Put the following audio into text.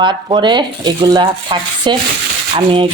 পরে এগুলা থাকছে, আমি।